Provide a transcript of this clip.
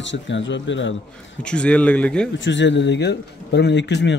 Ishlatgan javob beradi. 350ligi? 350ligi 1 200 000.